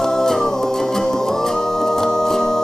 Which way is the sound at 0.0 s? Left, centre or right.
Centre.